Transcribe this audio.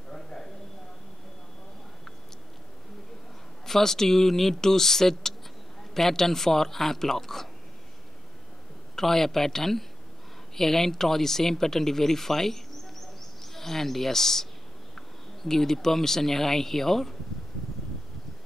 First you need to set pattern for AppLock. Draw a pattern. Again draw the same pattern to verify, and yes, give the permission again here.